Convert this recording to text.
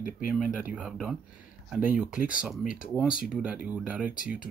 The payment that you have done, and then you click submit. Once you do that, it will direct you to